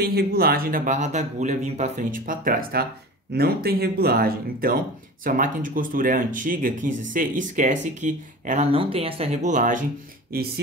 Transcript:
Tem regulagem da barra da agulha vir para frente e para trás, tá? Não tem regulagem. Então, se a máquina de costura é antiga, 15C, esquece que ela não tem essa regulagem. E se